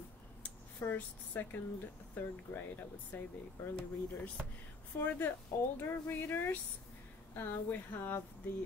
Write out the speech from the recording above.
First, second, third grade, I would say, the early readers. For the older readers, we have the